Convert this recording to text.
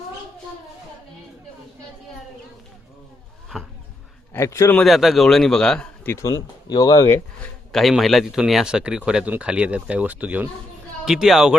हां, ॲक्च्युअलमध्ये आता गवळणी बघा, तिथून योगायोग आहे, काही महिला तिथून या सकरी खोऱ्यातून खाली येतात काही वस्तू घेऊन. किती अवघड.